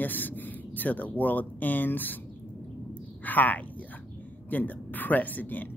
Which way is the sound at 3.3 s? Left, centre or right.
Left.